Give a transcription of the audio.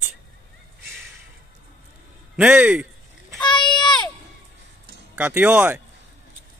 Nei. Kati oi.